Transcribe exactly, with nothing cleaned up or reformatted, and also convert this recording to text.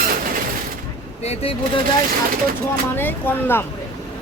তো এতেই বোঝা যায় স্বাস্থ্য ছোঁয়া মানে কম দাম।